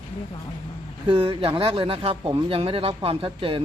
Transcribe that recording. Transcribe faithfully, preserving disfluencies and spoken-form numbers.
เรียกร้องอะไรบ้างคะ คืออย่างแรกเลยนะครับ ผมยังไม่ได้รับความชัดเจน